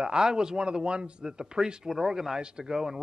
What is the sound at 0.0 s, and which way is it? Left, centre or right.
A man's voice, centre.